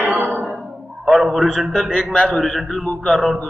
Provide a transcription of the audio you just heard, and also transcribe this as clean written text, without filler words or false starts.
और हॉरिजॉन्टल, एक mess horizontal move कर रहा है और।